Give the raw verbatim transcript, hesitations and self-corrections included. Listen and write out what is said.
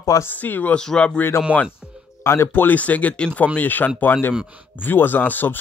A serious robbery, the man. And the police they get information upon them viewers and subscribers.